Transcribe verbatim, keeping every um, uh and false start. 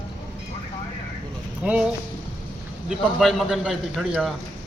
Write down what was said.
હું દીપકભાઈ મગનભાઈ પીઠડિયા.